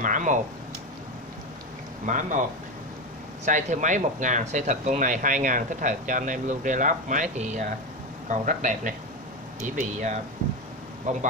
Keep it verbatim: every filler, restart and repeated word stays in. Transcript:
Mã một, mã một, size theo máy một ngàn, size thật con này hai ngàn, thích hợp cho anh em lưu relap. Máy thì còn rất đẹp này, chỉ bị bong.